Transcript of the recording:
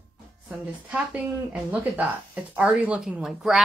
So I'm just tapping, and look at that. It's already looking like grass.